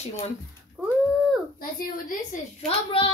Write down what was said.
One. Ooh, let's see what this is. Drum roll.